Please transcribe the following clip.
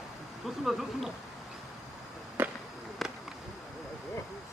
좋습니다, 좋습니다.